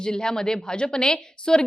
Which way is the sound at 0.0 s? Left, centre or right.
Centre.